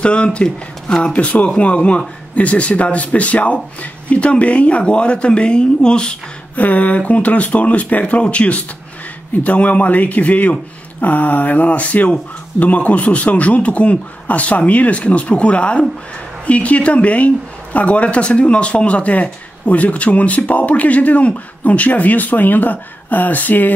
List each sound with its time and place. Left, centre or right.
0.0 s speech: left
6.5 s speech: left